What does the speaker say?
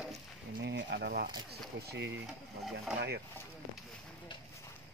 Ini adalah eksekusi bagian terakhir.